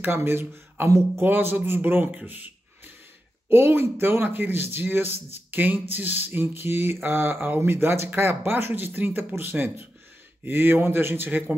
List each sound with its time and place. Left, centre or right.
0.0 s speech: right
0.8 s speech: right
1.2 s speech: right
2.1 s a sound: right
3.4 s speech: right